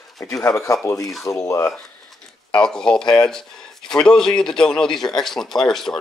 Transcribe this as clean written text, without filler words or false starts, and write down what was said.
I do have a couple of these little alcohol pads. For those of you that don't know, these are excellent fire starters.